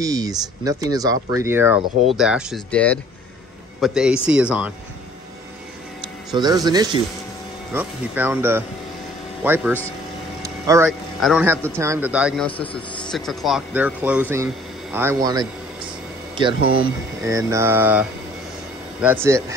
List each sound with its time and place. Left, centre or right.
0.0 s a man's voice: centre
6.3 s speech: centre
10.4 s vehicle: centre
10.9 s a man's voice: centre
17.2 s speech: centre